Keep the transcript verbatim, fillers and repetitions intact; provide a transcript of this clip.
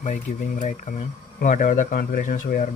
By giving write command, whatever the configurations we are.